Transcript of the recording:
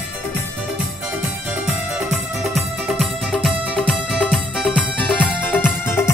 (no speech)